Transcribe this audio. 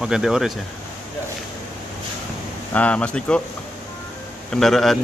Mau ganti oris ya? Nah, Mas Niko, kendaraan.